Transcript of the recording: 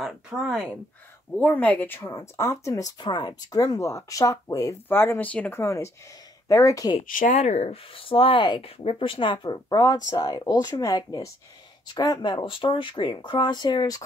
Prime, War Megatrons, Optimus Primes, Grimlock, Shockwave, Vitamus Unicronus, Barricade, Shatter, Slag, Ripper Snapper, Broadside, Ultra Magnus, Scrap Metal, Starscream, Crosshairs,